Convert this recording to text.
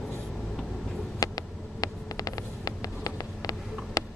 (no speech)